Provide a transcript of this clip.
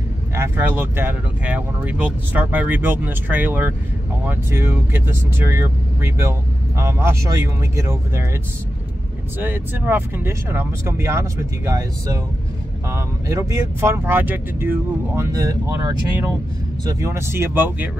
After I looked at it, okay, I want to rebuild, start by rebuilding this trailer. I want to get this interior rebuilt. I'll show you when we get over there. It's in rough condition. I'm just gonna be honest with you guys. So it'll be a fun project to do on our channel. So if you want to see a boat get